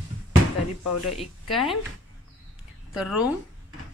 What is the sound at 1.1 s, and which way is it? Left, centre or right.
Speech, centre.